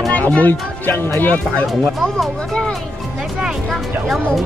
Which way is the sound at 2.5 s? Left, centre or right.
Centre.